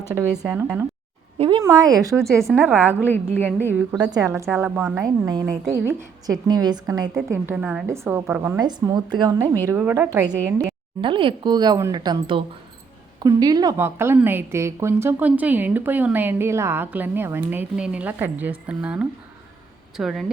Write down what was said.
పచ్చడి వేశాను. ఇవి మా యశు చేసిన రాగుల ఇడ్లీ అండి. ఇవి కూడా చాలా చాలా బాగున్నాయి. నేనైతే ఇవి చట్నీ వేసుకుని అయితే తింటున్నానండి. సూపర్గా ఉన్నాయి, స్మూత్గా ఉన్నాయి. మీరు కూడా ట్రై చేయండి. ఎండలు ఎక్కువగా ఉండటంతో కుండీల్లో మొక్కలన్నీ అయితే కొంచెం కొంచెం ఎండిపోయి ఉన్నాయండి. ఇలా ఆకులన్నీ అవన్నీ అయితే నేను ఇలా కట్ చేస్తున్నాను చూడండి.